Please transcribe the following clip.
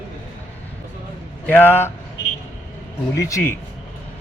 त्या मुलीची.